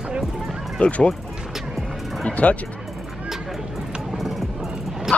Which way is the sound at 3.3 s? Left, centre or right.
Centre.